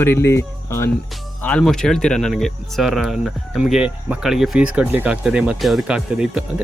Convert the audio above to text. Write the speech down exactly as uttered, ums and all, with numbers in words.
ಇಲ್ಲಿ ಆಲ್ಮೋಸ್ಟ್ ಹೇಳ್ತೀರಾ ನನಗೆ, ಸರ್, ನಮಗೆ ಮಕ್ಕಳಿಗೆ ಫೀಸ್ ಕಟ್ಟಲಿಕ್ಕೆ ಆಗ್ತದೆ ಮತ್ತು ಅದಕ್ಕಾಗ್ತದೆ, ಇದಕ್ಕೆ ಅಂದರೆ.